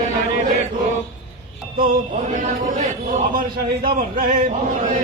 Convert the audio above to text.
তো অমর শহীদ অমর রহে।